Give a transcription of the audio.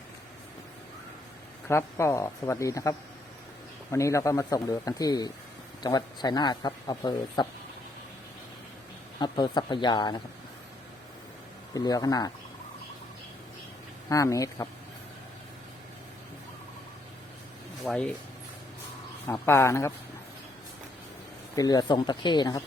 ครับก็สวัสดีนะครับ วันนี้เราก็มาส่งเรือกันที่จังหวัดชัยนาทครับอำเภอสัพพยานะครับ เป็นเรือขนาด 5 เมตรครับ ไว้หาปลานะครับ เป็นเรือทรงตะเข้นะครับ